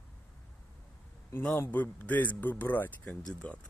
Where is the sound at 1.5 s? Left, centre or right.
Left.